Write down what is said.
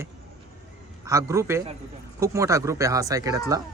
हा ग्रुप आहे, खूप मोठा ग्रुप आहे हा सायखेड्यातला.